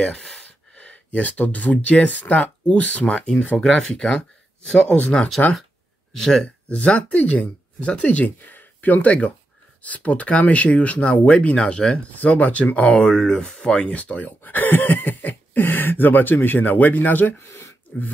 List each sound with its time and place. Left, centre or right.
0.0 s speech: centre
0.7 s speech: left
3.5 s speech: centre
6.1 s speech: centre
6.4 s speech: left
12.1 s speech: left
13.0 s speech: centre
13.8 s speech: left
17.4 s a sound: left